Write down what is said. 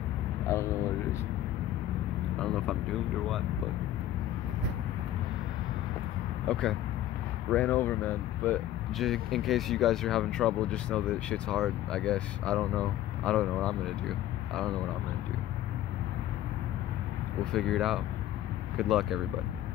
I don't know what it is. I don't know if I'm doomed or what, but okay. Ran over, man. But just in case you guys are having trouble, just know that shit's hard, I guess. I don't know. I don't know what I'm gonna do. I don't know what I'm gonna do. We'll figure it out. Good luck, everybody.